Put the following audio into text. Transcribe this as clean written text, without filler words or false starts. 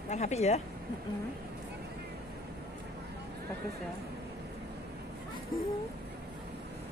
Bang Happy ya? Bagus ya.